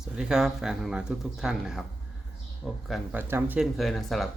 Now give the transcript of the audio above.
สวัสดีครับแฟนทางหน่อยทุกท่านนะครับ พบกันประจำเช่นเคยนะสำหรับ